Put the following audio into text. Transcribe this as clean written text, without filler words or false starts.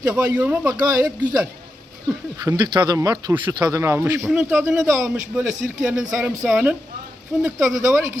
Defa yiyorum ama gayet güzel. Fındık tadım var, turşu tadını almış mı? Turşunun tadını da almış böyle sirkenin, sarımsağının. Fındık tadı da var.